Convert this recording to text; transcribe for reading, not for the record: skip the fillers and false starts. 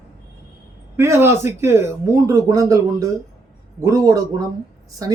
மீனராசிக்கு 3 குணங்கள் உண்டு. குருவோட குணம், சனி.